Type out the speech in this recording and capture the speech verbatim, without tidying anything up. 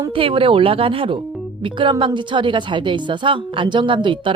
테이블에 올라간 하루. 미끄럼 방지 처리가 잘 돼 있어서 안정감도 있더라고요.